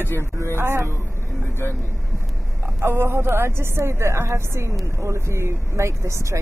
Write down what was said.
Influence you in the journey? Oh, well, hold on. I just say that I have seen all of you make this train.